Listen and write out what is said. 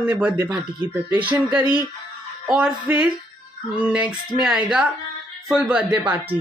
हमने birthday party की preparation करी और फिर नेक्स्ट में आएगा full birthday party.